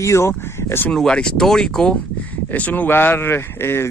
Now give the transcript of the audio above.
Es un lugar histórico, es un lugar.